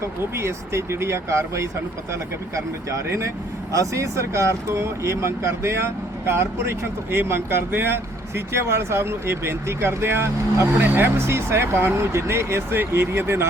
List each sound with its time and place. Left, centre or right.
0.0 s speech: right
3.1 s speech: right
10.8 s speech: right
11.3 s speech: right